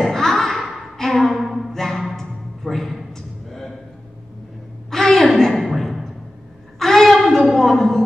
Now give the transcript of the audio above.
I am that bread. I am that bread. I am the one who